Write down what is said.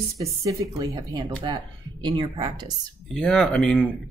Specifically have handled that in your practice? Yeah, I mean,